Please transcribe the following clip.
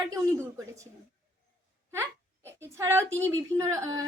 উনি দূর করেছিলেন। হ্যাঁ, এছাড়াও তিনি বিভিন্ন